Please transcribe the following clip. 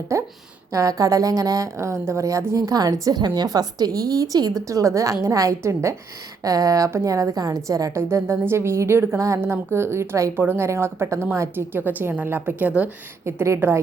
കടല ഇങ്ങനെ എന്താ പറയുക, അത് ഞാൻ കാണിച്ചു തരാം. ഞാൻ ഫസ്റ്റ് ഈ ചെയ്തിട്ടുള്ളത് അങ്ങനെ ആയിട്ടുണ്ട്. അപ്പം ഞാനത് കാണിച്ചു തരാം കേട്ടോ. ഇതെന്താണെന്ന് വെച്ചാൽ വീഡിയോ എടുക്കണ കാരണം നമുക്ക് ഈ ട്രൈപോഡും കാര്യങ്ങളൊക്കെ പെട്ടെന്ന് മാറ്റി വയ്ക്കുകയൊക്കെ ചെയ്യണമല്ലോ. അപ്പോഴേക്കത് ഇത്തിരി ഡ്രൈ.